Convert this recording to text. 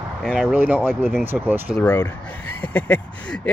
And I really don't like living so close to the road.